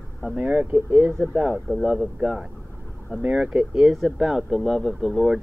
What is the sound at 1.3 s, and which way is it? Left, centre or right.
Speech, centre.